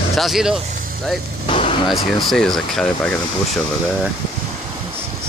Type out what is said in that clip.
Right. And as you can see, there's a carry bag in the bush over there.